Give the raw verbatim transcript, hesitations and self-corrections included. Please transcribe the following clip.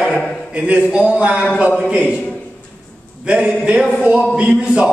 In this online publication. That it therefore be resolved.